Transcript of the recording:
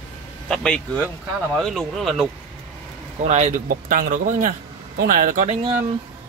Tắp bi cửa cũng khá là mới luôn, rất là nục. Con này được bọc trần rồi các bác nha. Con này là có đến.